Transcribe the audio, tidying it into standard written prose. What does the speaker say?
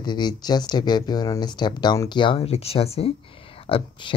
दीदी जस्ट अभी अभी उन्होंने स्टेप डाउन किया रिक्शा से। अब।